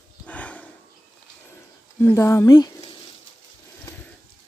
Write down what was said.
Ang dami.